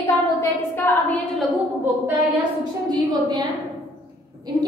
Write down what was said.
काम होता है किसका? अब ये जो लघु उपभोक्ता है या सूक्ष्म जीव होते हैं, इनकी।